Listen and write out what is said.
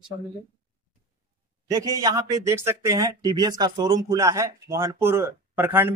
देखिए यहाँ पे देख सकते हैं टीवीएस का शोरूम खुला है मोहनपुर प्रखंड।